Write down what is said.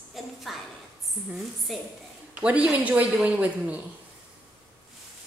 And finance. Same thing. What do you enjoy doing with me?